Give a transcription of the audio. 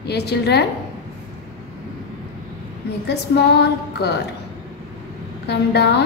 Yes children, make a small curve. Come down.